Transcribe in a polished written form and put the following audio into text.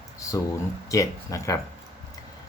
07 นะครับ